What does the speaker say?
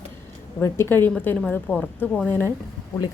വെട്ടിക്കഴിയുമ്പോഴത്തേനും അത് പുറത്ത് പോകുന്നതിന് പുള്ളി.